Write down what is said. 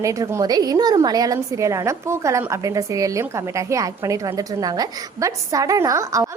பண்ணிட்டு இருக்கும்போதே இன்னொரு மலையாளம் சீரியலான பூக்களம் அப்படின்ற சீரியல்லையும் கமிட் ஆகி ஆக்ட் பண்ணிட்டு வந்துட்டு இருந்தாங்க. பட் சடனா